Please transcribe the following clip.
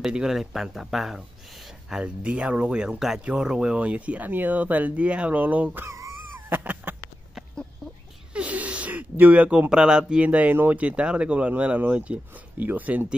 Película del espantapájaro. Al diablo, loco, yo era un cachorro, huevón. Yo sí era miedoso al diablo, loco. Yo voy a comprar la tienda de noche, tarde, como las 9 de la noche. Y yo sentí.